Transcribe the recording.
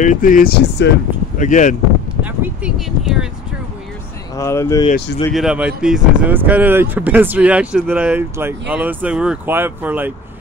Everything she said again. Everything in here is true, what you're saying. Hallelujah. She's looking at my thesis. It was kind of like the best reaction that I, like, all of a sudden we were quiet for like